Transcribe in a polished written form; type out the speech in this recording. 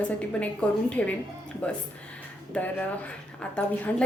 साठी पण एक करून ठेवेन बस. तर आता विहानला.